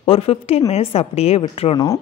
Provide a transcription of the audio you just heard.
ஒரு 15 மினிட்ஸ் அப்படியே விட்டுறணும்.